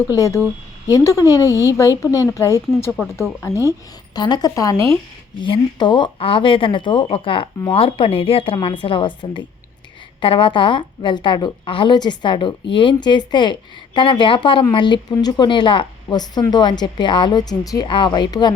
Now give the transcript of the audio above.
లేదు, ఎందుకు నేను ఈ వైపు నేను ప్రయత్నించకూడదు అని తనకు తానే ఎంతో ఆవేదనతో ఒక మార్పు అనేది అతని మనసులో వస్తుంది. తర్వాత వెళ్తాడు, ఆలోచిస్తాడు, ఏం చేస్తే తన వ్యాపారం మళ్ళీ పుంజుకునేలా వస్తుందో అని చెప్పి ఆలోచించి ఆ వైపుగా.